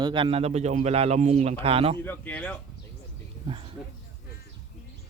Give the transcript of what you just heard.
กันนะท่านผู้ชมเวลาเรามุงหลังคาเนาะ มีแล้วแกแล้ว